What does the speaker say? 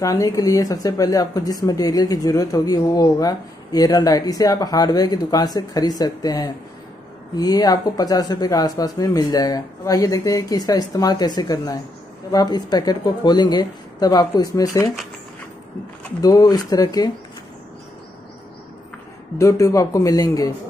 चिपकाने के लिए सबसे पहले आपको जिस मटेरियल की जरूरत होगी वो होगा एरल्डाइट। इसे आप हार्डवेयर की दुकान से खरीद सकते हैं। ये आपको 50 रुपए के आसपास में मिल जाएगा। अब आइए देखते हैं कि इसका इस्तेमाल कैसे करना है। जब आप इस पैकेट को खोलेंगे तब आपको इसमें से दो इस तरह के दो ट्यूब आपको मिलेंगे।